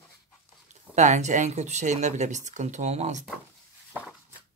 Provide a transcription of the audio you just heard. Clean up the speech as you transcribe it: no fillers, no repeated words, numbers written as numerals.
Bence en kötü şeyinde bile bir sıkıntı olmazdı.